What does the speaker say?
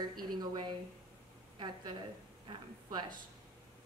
Eating away at the flesh.